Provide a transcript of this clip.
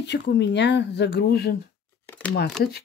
У меня загружен масочкой.